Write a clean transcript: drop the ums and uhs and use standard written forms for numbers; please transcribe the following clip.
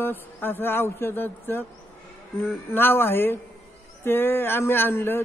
असं औषधाचं नाव आहे, ते आम्ही आणलं.